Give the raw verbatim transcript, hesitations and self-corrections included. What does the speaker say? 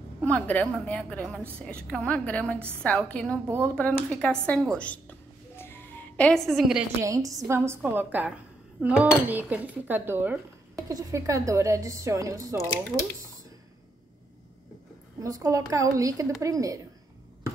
Uma grama, meia grama, não sei, acho que é uma grama de sal aqui no bolo para não ficar sem gosto. Esses ingredientes vamos colocar no liquidificador. No liquidificador, adicione os ovos. Vamos colocar o líquido primeiro.